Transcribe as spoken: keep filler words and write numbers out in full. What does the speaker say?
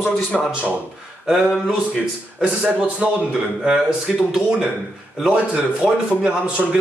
Sollte ich es mir anschauen? Ähm, los geht's. Es ist Edward Snowden drin. Äh, es geht um Drohnen. Leute, Freunde von mir haben es schon